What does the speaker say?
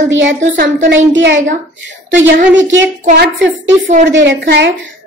दिया है तो सम तो 90 आएगा। तो यहाँ देखिए कॉट 54 दे रखा है।